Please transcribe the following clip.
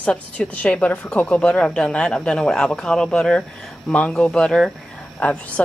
Substitute the shea butter for cocoa butter. I've done that. I've done it with avocado butter, mango butter. I've